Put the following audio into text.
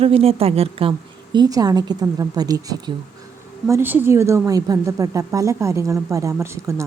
ശത്രുവിനെ തകർക്കാം, ഈ ചാണക്യതന്ത്രം പരീക്ഷിക്കൂ. മനുഷ്യജീവിതവുമായി ബന്ധപ്പെട്ട പല കാര്യങ്ങളും പരാമർശിക്കുന്ന.